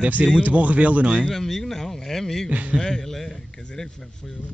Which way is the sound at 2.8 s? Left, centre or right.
Centre.